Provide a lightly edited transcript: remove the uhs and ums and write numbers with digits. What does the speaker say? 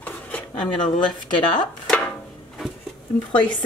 I'm gonna lift it up and place